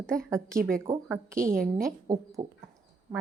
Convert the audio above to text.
ಮತ್ತು ಅಕ್ಕಿ ಬೇಕು, ಅಕ್ಕಿ, ಎಣ್ಣೆ, ಉಪ್ಪು.